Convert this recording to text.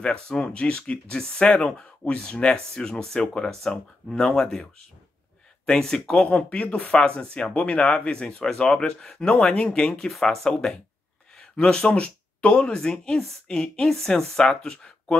Verso 1 diz que disseram os néscios no seu coração, não há Deus. Tem-se corrompido, fazem-se abomináveis em suas obras, não há ninguém que faça o bem. Nós somos tolos e insensatos.